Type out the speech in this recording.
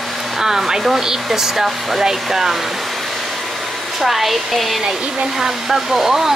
I don't eat the stuff like tripe, and I even have bagoong.